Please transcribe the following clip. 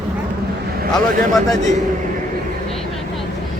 હાલો, જય માતાજી. જય માતાજી.